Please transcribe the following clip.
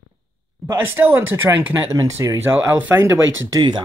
But I still want to try and connect them in series. I'll find a way to do that.